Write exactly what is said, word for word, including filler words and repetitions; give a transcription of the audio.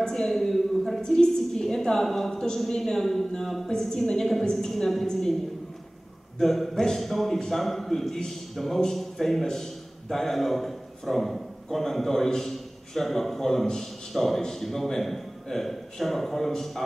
Те э, характеристики — это э, в то же время м, э, позитивное, некое позитивное определение. The best known example is the most famous dialogue from Conan Doyle's Sherlock Holmes stories. You know, when uh, Sherlock Holmes.